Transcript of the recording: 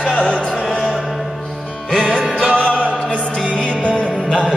Shall tell in darkness deep and night.